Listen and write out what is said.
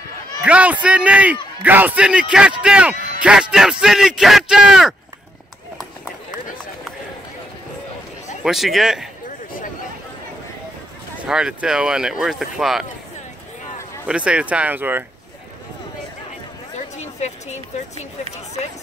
Go, Sydney! Go, Sydney! Catch them! Catch them, Sydney! Catch her! What'd she get? It's hard to tell, wasn't it? Where's the clock? What did it say the times were? 13:15, 13:56.